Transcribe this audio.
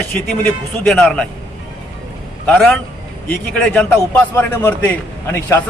शेतीमध्ये घुसू देणार नाही, कारण एकीकडे जनता उपासमारीने मरते आणि शासन.